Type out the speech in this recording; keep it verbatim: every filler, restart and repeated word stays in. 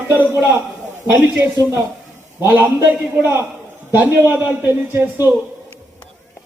అందరూ కూడా పని చేస్తున్నారు. వాళ్ళందరికీ కూడా ధన్యవాదాలు తెలియజేస్తూ.